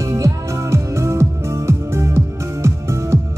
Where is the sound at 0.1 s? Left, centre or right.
Right.